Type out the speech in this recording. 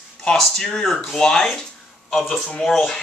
Posterior glide of the femoral